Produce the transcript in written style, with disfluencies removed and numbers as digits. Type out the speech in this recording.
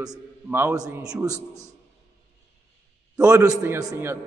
Maus e injustos. Todos têm assim.